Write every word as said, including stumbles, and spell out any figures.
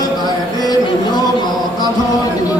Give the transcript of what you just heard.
来的没有我大头。